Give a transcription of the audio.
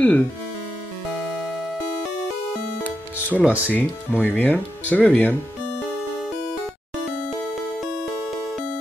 Solo así, muy bien, se ve bien.